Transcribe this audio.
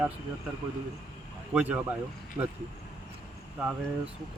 સુધી અત્યારે કોઈ જવાબ આવ્યો નથી. તો હવે શું?